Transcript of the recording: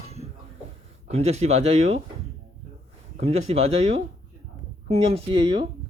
금자씨 맞아요? 금자씨 맞아요? 흑념씨예요?